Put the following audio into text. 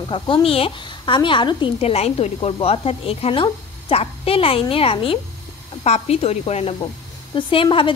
কমিয়ে আমি আরও 3টে লাইন তৈরি করব, অর্থাৎ এখানেও 4টে লাইনের আমি পাপড়ি তৈরি করে নেব। তো সেমভাবে।